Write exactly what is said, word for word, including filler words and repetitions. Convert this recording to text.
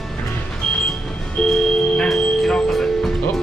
Matt, get off of it. Oh.